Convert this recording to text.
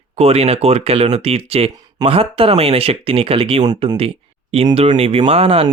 కోరిన కోరికలను తీర్చే మహత్తరమైన శక్తిని కలిగి ఉంటుంది. ఇంద్రుని విమానాన్ని.